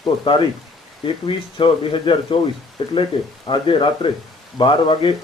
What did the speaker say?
તો તારીખ 21/6/2024 એટલે કે આજે રાત્રે 12 વાગે.